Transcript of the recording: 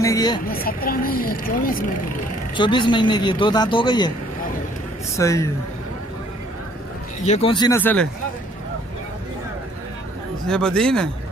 की है? 17 नहीं है, 24 महीने की। 24 महीने की है, दो दांत हो गई है। सही है। ये कौन सी नस्ल है? ये बदीन है।